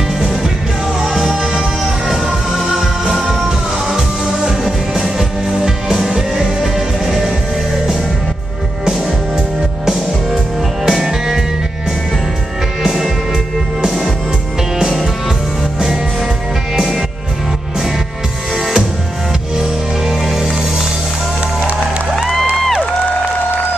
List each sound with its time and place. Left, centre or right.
1.0 s music: centre
6.3 s music: centre
10.9 s music: centre
14.8 s music: centre
19.6 s music: centre